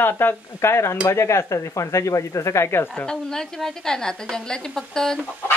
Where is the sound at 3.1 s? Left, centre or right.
Centre.